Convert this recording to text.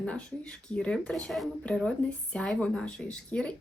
Нашої шкіри, втрачаємо природне сяйво нашої шкіри.